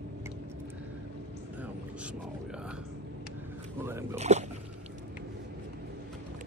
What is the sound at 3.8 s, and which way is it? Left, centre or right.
Speech, centre.